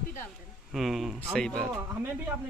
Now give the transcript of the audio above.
सही बात। हमें भी आपने।